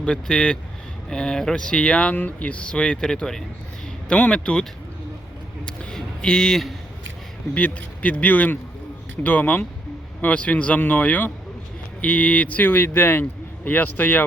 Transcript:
Вибити росіян із своєї території. Тому ми тут і під Білим домом, ось він за мною. І цілий день я стояв.